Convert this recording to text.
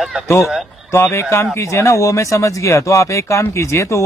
तो आप एक काम कीजिए ना, वो मैं समझ गया, तो आप एक काम कीजिए, तो।